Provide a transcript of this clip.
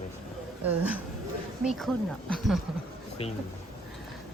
เออ ไม่ขึ้นอ่ะ ซิ่ง